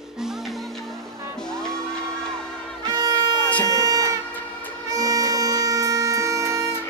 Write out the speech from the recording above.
Sì.